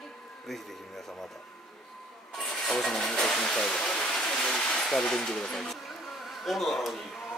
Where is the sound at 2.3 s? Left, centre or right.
Centre.